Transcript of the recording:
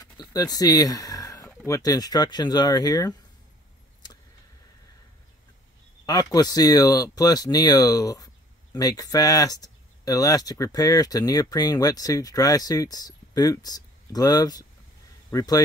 Let's see what the instructions are here. Aquaseal plus Neo make fast elastic repairs to neoprene wetsuits, dry suits, boots, gloves. Replace